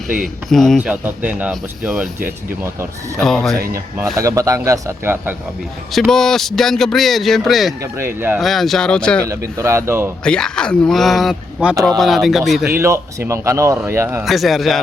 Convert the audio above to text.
At shoutout din na Boss Joel, GHG Motors. Shoutout sa inyo. Mga taga Batangas at taga Cavite. Si Boss John Gabriel, syempre. John Gabriel, yan. Ayan, shoutout sa Michael Aventurado. Ayan, mga tropa natin Cavite. Boss Kilo, si Mang Kanor, yan. Okay, sir,